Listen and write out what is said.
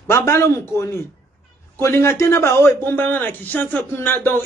Babalo mokoni kolinga te na baoyo ebombama na Kinshasa kuna, donc.